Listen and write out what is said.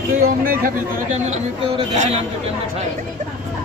তুই অমনেই খাবি, তোরা কি আমি তো ওরে দেখালাম যে কেমনে খায়।